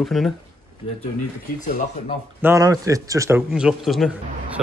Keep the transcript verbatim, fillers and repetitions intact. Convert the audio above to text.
Open, isn't it? Yeah, do you need the key to lock it now? No, no, it, it just opens up, doesn't it? So.